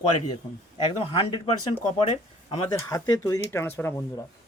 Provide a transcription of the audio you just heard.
Quality দেখুন, একদম 100% কপারের আমাদের হাতে তৈরি ট্রান্সফরমার বন্ধুরা।